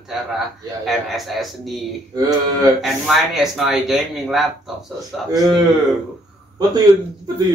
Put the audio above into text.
Tera and SSD. And mine is my gaming laptop, so sucks. What do you